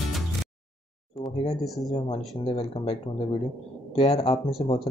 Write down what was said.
तो hey guys, this is your Manish Shinde, welcome back to the video. तो यार आप में से बहुत सारे